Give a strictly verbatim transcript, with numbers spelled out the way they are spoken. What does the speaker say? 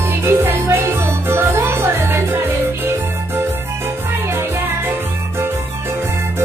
Escribiste el Facebook, no dejo de pensar en ti. Ay, ay, ay.